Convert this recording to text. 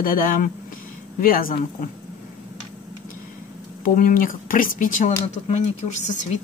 Да-дам, вязанку. Помню, мне как приспичило на тот маникюр со